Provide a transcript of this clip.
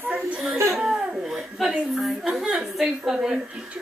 Funny. So funny.